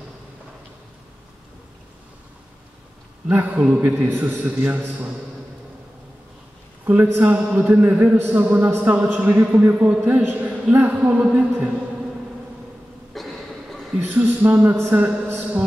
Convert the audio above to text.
Легко любити Ісуса в ясла. Коли ця людина виросла, вона стала чоловіком, якого теж легко любити. Ісус мав на це спосіб.